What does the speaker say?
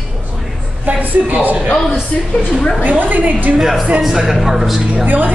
Like the soup kitchen. Oh, the soup kitchen, really? The only thing they do not Yeah, it's called send. Second Harvest. Yeah. The only